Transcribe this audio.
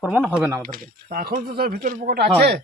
আক্রমণ হবে না আমাদেরকে। এখন তো তার ভিতরে পোকাটা আছে।